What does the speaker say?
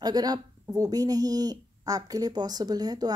अगर आप वो भी नहीं आपके लिए पॉसिबल है तो।